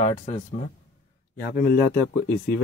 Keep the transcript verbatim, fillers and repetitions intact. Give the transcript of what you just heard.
Parts है इसमें। यहाँ पे मिल जाते हैं आपको ए सी।